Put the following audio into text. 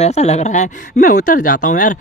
ऐसा लग रहा है। मैं उतर जाता हूँ यार।